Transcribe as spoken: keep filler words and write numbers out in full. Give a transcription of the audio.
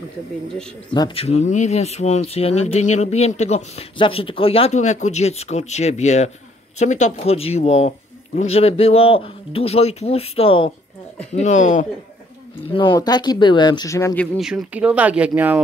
To będziesz. Babciu, no nie wiem, słońce, ja nigdy nie robiłem tego. Zawsze tylko jadłem jako dziecko od ciebie. Co mi to obchodziło? Grunt, żeby było dużo i tłusto. No, no, taki byłem. Przecież miałem dziewięćdziesiąt kilo wagi, jak miałem.